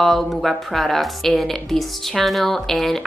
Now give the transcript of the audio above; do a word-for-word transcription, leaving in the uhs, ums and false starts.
All Muva products in this channel, and